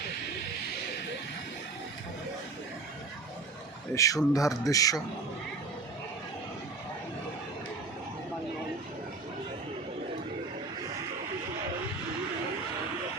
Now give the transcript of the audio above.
এই সন্ধ্যার দৃশ্য।